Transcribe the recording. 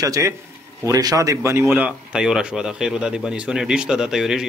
چې ورشا د بنیوله تیاره شوه ده. خیر، دا د بنیسونه ډیش ته دا تیارېږي.